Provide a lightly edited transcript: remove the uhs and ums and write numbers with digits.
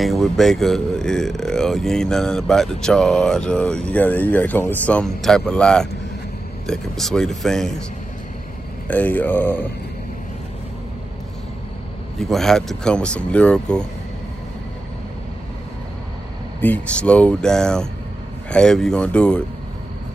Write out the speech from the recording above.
With Baker, you ain't nothing about the charge. Or you gotta come with some type of lie that can persuade the fans. Hey, you're gonna have to come with some lyrical beat, slow down, however you gonna do it.